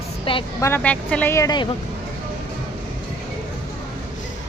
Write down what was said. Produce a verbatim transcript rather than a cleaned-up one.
Bag, मला बॅगचं लय येड आहे बघ.